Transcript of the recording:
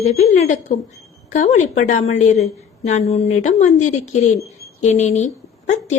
விரைவில் நடக்கும். கவலைப்படாமல் இரு. நான் உன்னிடம் வந்திருக்கிறேன். என்னை நீ பத்திரமாக.